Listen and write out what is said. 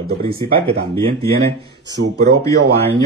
Principal, que también tiene su propio baño.